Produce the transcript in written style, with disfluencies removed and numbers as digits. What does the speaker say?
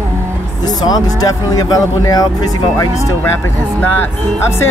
The song is definitely available now. Chrisymo, Are You Still Rapping? Is not. I'm saying.